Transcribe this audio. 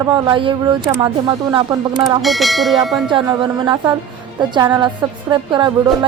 भावला या व्हिडिओच्या माध्यमातून आपण बघणार आहोत. तत्पूर्वी आपण चॅनलवर नवीन असाल तर चॅनलला सबस्क्राईब करा, व्हिडिओ.